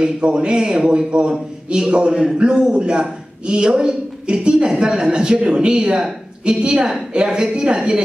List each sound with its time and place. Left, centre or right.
0.0 s a man's voice: right